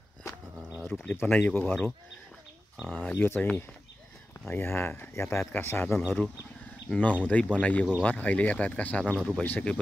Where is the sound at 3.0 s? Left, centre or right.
Left.